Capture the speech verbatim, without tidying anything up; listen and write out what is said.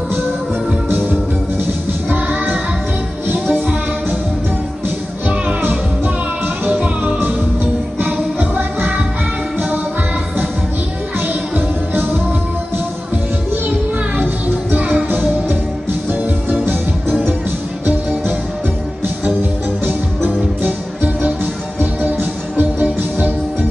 พระอาทิตย์ยิ้มแฉ่ง แก้มแดงแดงแต่งตัวทาแป้งโผล่มาส่งยิ้มให้คุณหนู ยิ้มน้อยยิ้มใหญ่